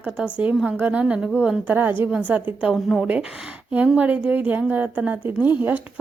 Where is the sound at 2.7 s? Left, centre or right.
Centre.